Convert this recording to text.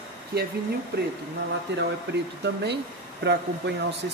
Que é vinil preto. Na lateral é preto também, para acompanhar o